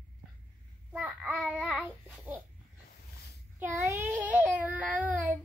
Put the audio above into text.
อะไร เจอมัน.